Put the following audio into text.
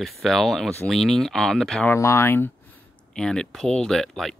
It fell and was leaning on the power line, and it pulled it like